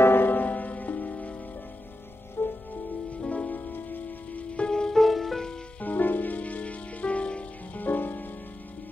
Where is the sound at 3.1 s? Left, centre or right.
Left.